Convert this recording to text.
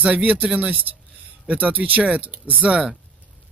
Заветренность, это отвечает за